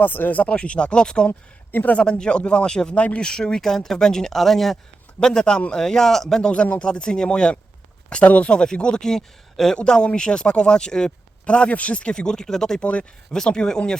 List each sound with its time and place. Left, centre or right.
0.0 s speech: left
0.5 s speech: left
1.3 s speech: left
2.0 s speech: left
2.9 s speech: left
3.2 s speech: centre
5.2 s speech: centre
6.4 s speech: left
8.1 s speech: left; by 9.7 s centre
9.7 s speech: left
11.4 s speech: left; by 12.8 s centre
12.8 s speech: left
13.3 s speech: centre